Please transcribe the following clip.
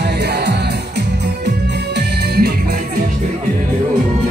Миг надежды и любви.